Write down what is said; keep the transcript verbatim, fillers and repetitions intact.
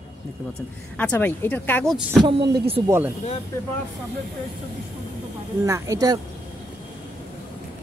দেখতে পাচ্ছেন। আচ্ছা ভাই, এটার কাগজ সম্বন্ধে কিছু বলেন। পেপার আপনার তেইশ চব্বিশ পর্যন্ত পাবেন। না, এটা।